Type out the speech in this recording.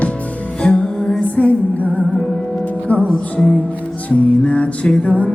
별 생각 없이 지나치던.